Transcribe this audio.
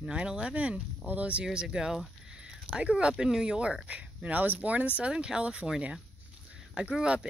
9/11, all those years ago. I grew up in New York. I was born in Southern California. I grew up